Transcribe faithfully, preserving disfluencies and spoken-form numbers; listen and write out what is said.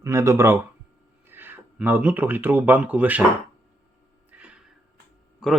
Не добрав. На одну трьохлітрову банку вишень. Коротше,